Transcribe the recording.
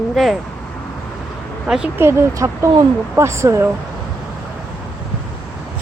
근데 아쉽게도 작동은 못 봤어요.